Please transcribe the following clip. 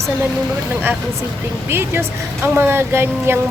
Sa nanonood ng aking simpleng videos, ang mga ganyang.